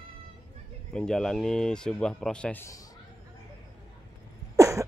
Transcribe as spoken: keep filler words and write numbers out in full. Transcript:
Menjalani sebuah proses.